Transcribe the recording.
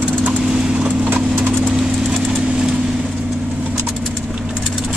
(no speech)